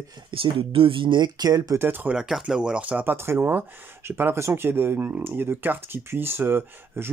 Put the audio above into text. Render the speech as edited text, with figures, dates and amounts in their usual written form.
Essayer de deviner quelle peut être la carte là-haut. Alors ça va pas très loin, j'ai pas l'impression qu'il y ait de cartes qui puissent juste.